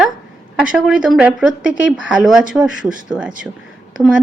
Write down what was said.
আশা করি তোমরা প্রত্যেকেই ভালো আছো আর সুস্থ আছো। তোমাদের।